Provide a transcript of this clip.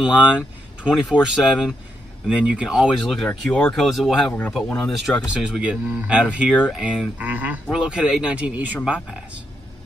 Online 24/7. And then you can always look at our QR codes that we'll have. We're going to put one on this truck as soon as we get out of here. And we're located at 819 Eastern Bypass.